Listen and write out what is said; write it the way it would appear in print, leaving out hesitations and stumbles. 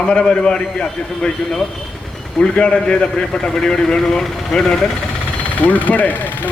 സമരപരിപാടിക്ക് അധ്യക്ഷം വഹിക്കുന്നവർ, ഉദ്ഘാടനം ചെയ്ത പ്രിയപ്പെട്ട വെളിയോടി വേണുവേട്ടൻ ഉൾപ്പെടെ.